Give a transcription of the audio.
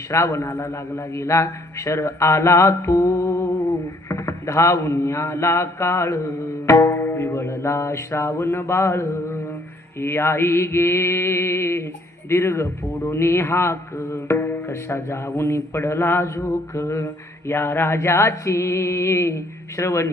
श्रावणाला लागला गेला शर आला तो धावून आला काळ, विवळला श्रावण बाळ. ही आई गे दीर्घ फोडूनी हाक, कसा जाऊनी पडला झोक या राजाची श्रवणी.